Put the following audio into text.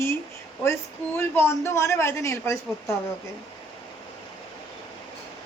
ওই স্কুল বন্ধ মানে বাড়িতে নেল পালিশ পরতে হবে ওকে।